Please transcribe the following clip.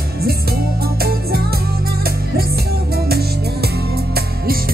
Ze snu obudzona, wraz z tobą nieśmiało.